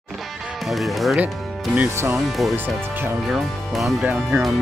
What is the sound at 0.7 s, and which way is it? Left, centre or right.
Speech, centre.